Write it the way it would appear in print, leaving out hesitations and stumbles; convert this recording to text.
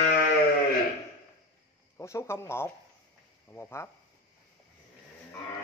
Con số 01 bò Pháp.